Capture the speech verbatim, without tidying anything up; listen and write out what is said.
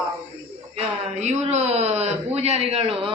ಇವರು ಪೂಜಾರಿಗಳು.